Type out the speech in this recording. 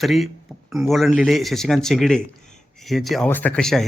तरी ओलांडलेले शशिकांत चेंगडे यांची अवस्था कशी आहे.